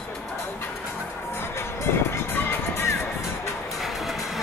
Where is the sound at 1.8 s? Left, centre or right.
Left.